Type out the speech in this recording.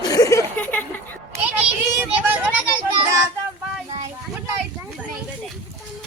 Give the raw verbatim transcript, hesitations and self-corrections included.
Good night.